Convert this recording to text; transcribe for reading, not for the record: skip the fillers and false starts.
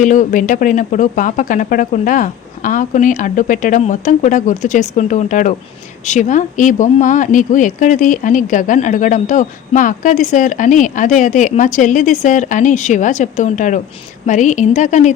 వెంటపడినప్పుడు పాప కనపడకుండా ఆకుని అడ్డు పెట్టడం మొత్తం కూడా గుర్తు చేసుకుంటూ ఉంటాడు. శివ, ఈ బొమ్మ నీకు ఎక్కడిది అని గగన్ అడగడంతో మా అక్కది సార్ అని, అదే అదే మా చెల్లిది సార్ అని శివ చెప్తూ ఉంటాడు. మరి ఇందాక నీ